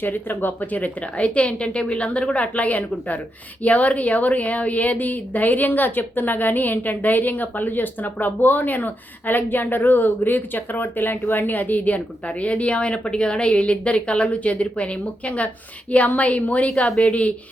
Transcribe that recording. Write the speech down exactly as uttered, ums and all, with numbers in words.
చరిత్ర గొప్ప చరిత్ర. అయితే ఏంటంటే వీళ్ళందరూ కూడా అట్లాగే అనుకుంటారు. ఎవరికి ఎవరు ఏది ధైర్యంగా చెప్తున్నా కానీ ఏంటంటే ధైర్యంగా పనులు చేస్తున్నప్పుడు అబ్బో నేను అలెగ్జాండరు గ్రీకు చక్రవర్తి లాంటి వాడిని అది ఇది అనుకుంటారు. ఏది ఏమైనప్పటికీ కూడా వీళ్ళిద్దరి కళలు చెదిరిపోయినాయి. ముఖ్యంగా ఈ అమ్మాయి మోనికా బేడి.